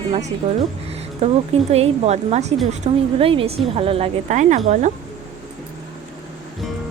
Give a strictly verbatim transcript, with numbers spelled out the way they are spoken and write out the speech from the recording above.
বদমাশি করুক, তবু কিন্তু এই বদমাশি দুষ্টুমিগুলোই বেশি ভালো লাগে, তাই না বলো?